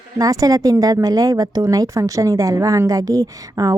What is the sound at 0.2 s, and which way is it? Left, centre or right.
Speech, right.